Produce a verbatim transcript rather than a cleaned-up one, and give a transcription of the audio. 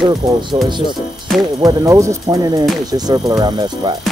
Circle, so it's just where the nose is pointed in, it's just circle around that spot.